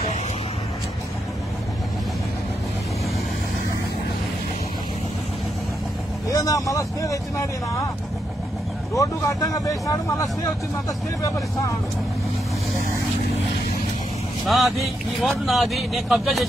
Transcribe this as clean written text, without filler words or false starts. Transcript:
ఏనా మళ్ళా స్టే తెచ్చినాడు ఈయన. రోడ్డుకు అడ్డంగా వేసినాడు, మళ్ళా స్టే వచ్చిందంట, స్టే పేపర్ ఇస్తాడు. నాది ఈ రోడ్డు నాది, నేను కబ్జా చేసి.